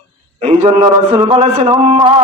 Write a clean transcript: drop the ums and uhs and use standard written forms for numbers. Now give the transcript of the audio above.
এই জন্য রসুল বলেছেন, উম্মত।